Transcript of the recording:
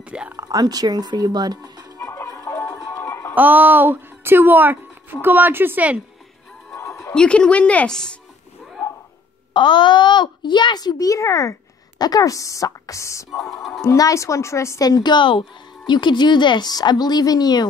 I'm cheering for you, bud. Oh, two more. Come on, Tryston. You can win this. Oh, yes, you beat her. That car sucks. Nice one, Tryston. Go. You can do this. I believe in you.